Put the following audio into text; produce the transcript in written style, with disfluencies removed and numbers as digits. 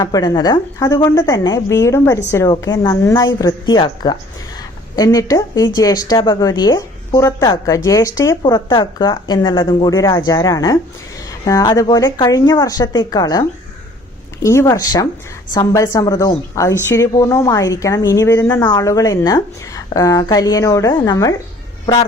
കാണപ്പെടുന്നത്. അതുകൊണ്ട് തന്നെ വീടും പരിസരവും ഒക്കെ നന്നായി വൃത്തിയാക്കുക. എന്നിട്ട് ഈ ജ്യേഷ്ഠ ഭഗവതിയെ പുറത്താക്കുക, ജ്യേഷ്ഠയെ പുറത്താക്കുക എന്നുള്ളതും കൂടി ഒരു ആചാരമാണ്. അതുപോലെ കഴിഞ്ഞ വർഷത്തേക്കാൾ ഈ വർഷം സമ്പൽ സമൃദ്ധവും ഐശ്വര്യപൂർണവുമായിരിക്കണം ഇനി വരുന്ന നാളുകളെന്ന് കലിയനോട് നമ്മൾ.